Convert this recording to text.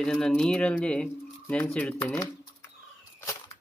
ಇದನ್ನು ನೀರಲ್ಲಿ ನೆನೆಸಿಡ್ತೀನಿ.